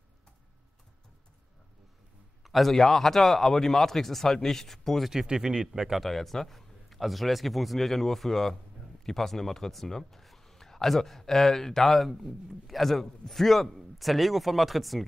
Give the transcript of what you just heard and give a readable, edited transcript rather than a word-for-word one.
Also ja, hat er, aber die Matrix ist halt nicht positiv definit, meckert er jetzt. Ne? Also Cholesky funktioniert ja nur für die passenden Matrizen. Ne? Also, also für Zerlegung von Matrizen.